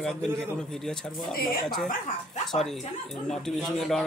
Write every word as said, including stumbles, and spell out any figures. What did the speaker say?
রাখবেন, যে কোনো ভিডিও ছাড়বো আপনার কাছে, সরি, নোটিফিকেশন।